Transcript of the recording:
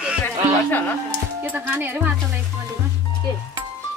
यो त खाने अरे माछालाई। के?